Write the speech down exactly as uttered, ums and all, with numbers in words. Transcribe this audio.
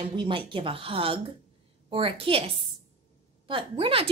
We might give a hug or a kiss, but we're not